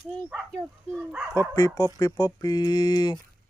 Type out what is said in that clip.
Poppy, Poppy, Poppy.